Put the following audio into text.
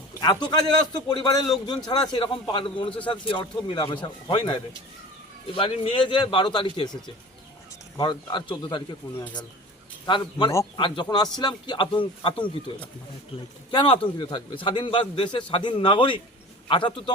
এত কাজে ব্যস্ত পরিবারের লোকজন ছাড়া সেরকম মানুষের সাথে সেই অর্থ মেলামেশা হয় না এদের। এই বাড়ির মেয়ে যে 12 তারিখে এসেছে, 12 আর 14 তারিখে খুন হয়ে গেল। তার মানে আর যখন আসছিলাম কি আতঙ্কিত এরা। কেন আতঙ্কিত থাকবে? স্বাধীন বা দেশের স্বাধীন নাগরিক 78তম।